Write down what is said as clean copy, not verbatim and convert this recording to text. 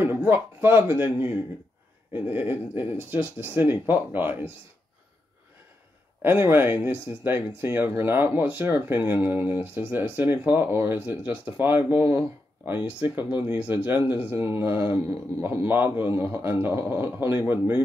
The Rock further than you. It's just a silly plot, guys. Anyway, this is David T over and out. What's your opinion on this? Is it a silly plot or is it justifiable? Are you sick of all these agendas in Marvel and Hollywood movies?